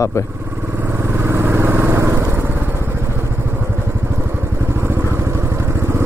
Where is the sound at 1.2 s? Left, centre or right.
Right.